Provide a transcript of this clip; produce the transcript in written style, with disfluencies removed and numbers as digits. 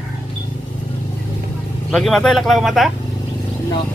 Lagi mata, ilaklak mata? No.